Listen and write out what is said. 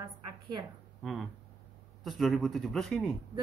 Akhir. Terus 2017 ini?